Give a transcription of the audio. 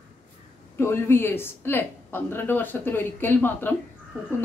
12 years അല്ലേ? 12 വർഷത്തിലൊരിക്കൽ മാത്രം പൂക്കുന്ന.